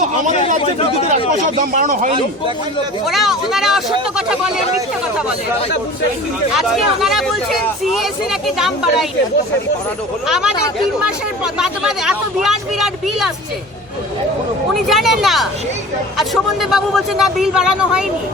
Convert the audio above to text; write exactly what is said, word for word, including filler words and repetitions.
আমাদের রাজ্যে বিদ্যুতের এক পয়সার দাম বাড়ানো হয়নি। ওরা ওনারা অসত্য কথা বলেন, মিথ্যে কথা বলেন। আজকে ওনারা বলছেন সিএসি নাকি দাম বাড়ায়নি। আমাদের তিন মাসের বাদে বাদে এত বিরাট বিরাট বিল আসছে, উনি জানেন না। আর শোভনদেব বাবু বলছেন না, বিল বাড়ানো হয়নি।